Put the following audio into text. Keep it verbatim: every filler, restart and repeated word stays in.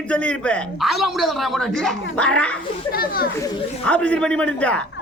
சொல்லியிருப்பேன். அதெல்லாம் முடியாதுடா பொண்டாட்டி. வரா ஆபரேஷன் பண்ணி பண்ணிட்டா.